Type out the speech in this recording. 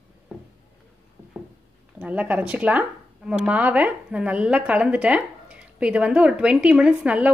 நல்லா கரைச்சிக்கலாம். நம்ம மாவை நான் நல்லா கலந்துட்டேன். இப்போ இது வந்து ஒரு 20 மினிட்ஸ் நல்லா